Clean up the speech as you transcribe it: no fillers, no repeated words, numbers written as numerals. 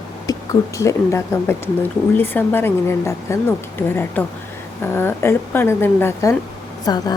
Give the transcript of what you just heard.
ടിക്കൂട്ടിൽ ഉണ്ടാക്കാൻ പറ്റുന്ന ഒരു ഉള്ളി സാമ്പാർ എങ്ങനെ ഉണ്ടാക്കാൻ നോക്കിയിട്ട് വരാം കേട്ടോ. എളുപ്പമാണ് ഇത് ഉണ്ടാക്കാൻ. സാധാരണ.